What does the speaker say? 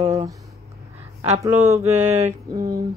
आप लोग।